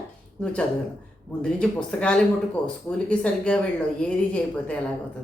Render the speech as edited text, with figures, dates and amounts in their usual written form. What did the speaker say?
నువ్వు చదవను. ముందు నుంచి పుస్తకాలే ముట్టుకో, స్కూల్కి సరిగ్గా వెళ్ళవు, ఏది చేయకపోతే ఎలాగవుతుంది?